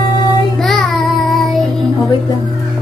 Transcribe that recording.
Bye! Oh, wait lang.